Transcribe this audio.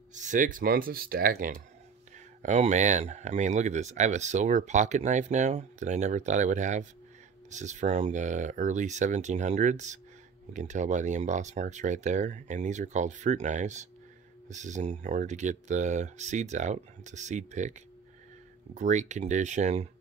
6 months of stacking. Oh man, I mean, look at this. I have a silver pocket knife now that I never thought I would have. This is from the early 1700s. You can tell by the emboss marks right there. And these are called fruit knives. This is in order to get the seeds out. It's a seed pick. Great condition.